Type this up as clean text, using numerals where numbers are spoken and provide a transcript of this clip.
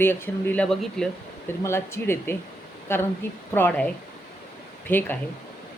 Reaction मुलीला बघितलं तरी मला चीड येते, कारण ती फ्रॉड आहे, फेक आहे.